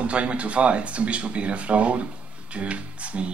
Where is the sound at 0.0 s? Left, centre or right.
Right.